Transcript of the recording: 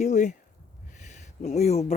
Цілий. Ну, ми його брали.